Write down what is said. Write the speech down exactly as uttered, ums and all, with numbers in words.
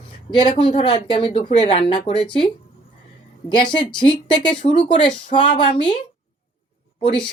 যেরকম ধরো আজকে আমি দুপুরে রান্না করেছি, গ্যাসের ঝিক থেকে শুরু করে সব আমি পরিষ্কার।